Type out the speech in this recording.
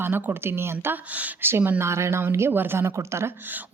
ಕೊಡ್ತೀನಿ ಅಂತ ಶ್ರೀಮನ್ನಾರಾಯಣ ಅವನಿಗೆ ವರದಾನ ಕೊಡ್ತಾರೆ.